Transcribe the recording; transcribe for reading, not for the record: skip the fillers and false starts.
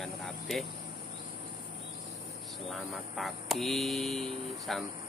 Kabeh. Selamat pagi.